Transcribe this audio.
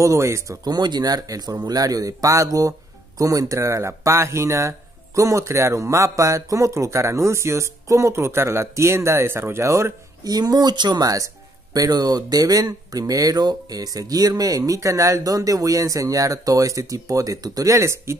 Todo esto, cómo llenar el formulario de pago, cómo entrar a la página, cómo crear un mapa, cómo colocar anuncios, cómo colocar la tienda de desarrollador y mucho más. Pero deben primero seguirme en mi canal, donde voy a enseñar todo este tipo de tutoriales. Y